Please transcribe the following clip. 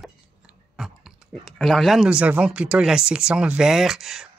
Alors là, nous avons plutôt la section vert.